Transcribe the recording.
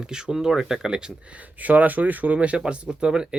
কি সুন্দর একটা কালেকশন, সরাসরি শোরুমে এসে পারচেজ করতে পারবেন।